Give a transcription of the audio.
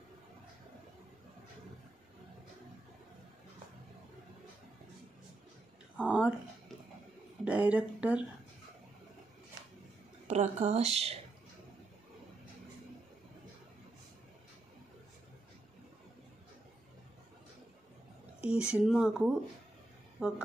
Art director Prakash. ఈ సినిమాకు ఒక.